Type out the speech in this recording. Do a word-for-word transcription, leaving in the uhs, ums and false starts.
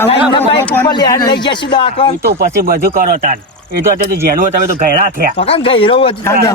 Bike ઉપર લઈ લઈ ગયા છે દવાખાને. એ તો પછી બધું કરો તાન. એ તો અત્યારે જેનું તમે તો ગયરા થયા. તો કાં ગયરો હતી.